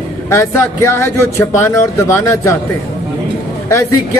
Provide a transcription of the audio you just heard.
ऐसा क्या है जो छिपाना और दबाना चाहते हैं? ऐसी क्या